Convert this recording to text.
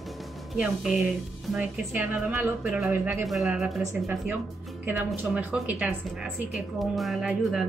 Y aunque no es que sea nada malo, pero la verdad que para la presentación queda mucho mejor quitársela. Así que con la ayuda